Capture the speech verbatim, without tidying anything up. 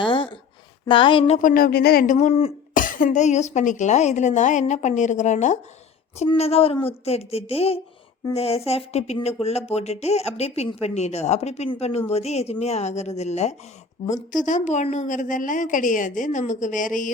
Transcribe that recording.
நான் என்ன பண்ணேன் அப்படின்னா, ரெண்டு மூணு தான் யூஸ் பண்ணிக்கலாம். இதில் நான் என்ன பண்ணியிருக்கிறேன்னா, சின்னதாக ஒரு முத்து எடுத்துகிட்டு இந்த சேஃப்டி பின்னுக்குள்ளே போட்டுட்டு அப்படியே பின் பண்ணிவிடும். அப்படி பின் பண்ணும்போது எதுவுமே ஆகிறதில்ல. முத்து தான் போடணுங்கிறதெல்லாம் கிடையாது. நமக்கு வேறு.